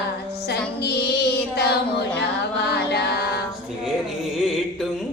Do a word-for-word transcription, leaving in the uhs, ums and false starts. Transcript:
సంగీతముల వాల. స్తేరీటుంగ.